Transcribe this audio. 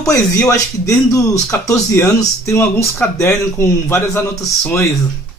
Poesia, eu acho que desde os 14 anos tenho alguns cadernos com várias anotações.